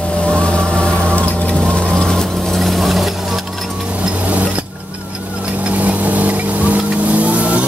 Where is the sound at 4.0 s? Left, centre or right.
Right.